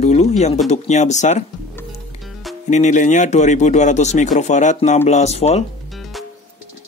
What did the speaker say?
Dulu yang bentuknya besar. Ini nilainya 2200 mikrofarad 16 volt.